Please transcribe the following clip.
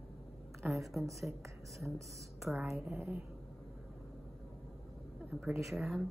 I've been sick since Friday. I'm pretty sure I have